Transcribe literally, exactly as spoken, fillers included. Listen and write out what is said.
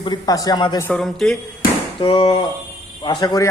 বিপরীত পাশে আমাদের শোরুমটি। তো আশা করি।